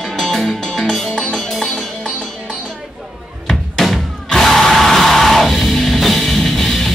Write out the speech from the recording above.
(no speech)